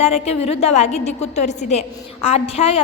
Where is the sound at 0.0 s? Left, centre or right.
Centre.